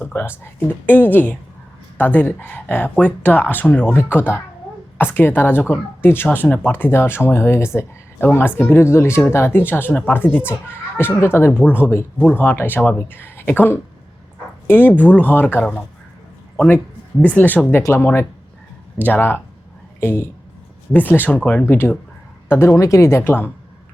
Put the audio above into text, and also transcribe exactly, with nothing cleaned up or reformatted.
করে আসছে। কিন্তু এই যে তাদের কয়েকটা আসনের অভিজ্ঞতা, আজকে তারা যখন তিনশো আসনে প্রার্থী দেওয়ার সময় হয়ে গেছে এবং আজকে বিরোধী দল হিসেবে তারা তিনশো আসনে প্রার্থী দিচ্ছে, এ সময় তাদের ভুল হবেই, ভুল হওয়াটাই স্বাভাবিক। এখন এই ভুল হওয়ার কারণেও অনেক বিশ্লেষক দেখলাম, অনেক যারা এই বিশ্লেষণ করেন ভিডিও, তাদের অনেকেরই দেখলাম।